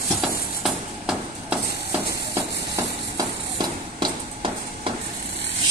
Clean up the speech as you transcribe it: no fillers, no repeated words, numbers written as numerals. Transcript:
(no speech)